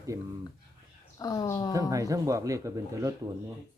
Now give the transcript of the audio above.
เต็ม อ๋อ ทั้งให้ทั้งบอกเลขก็เป็นแต่ละตัวนี่